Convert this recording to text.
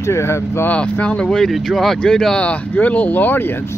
To have found a way to draw a good little audience.